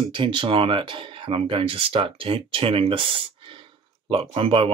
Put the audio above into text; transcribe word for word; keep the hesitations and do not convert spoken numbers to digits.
Tension on it, and I'm going to start turning this lock one by one.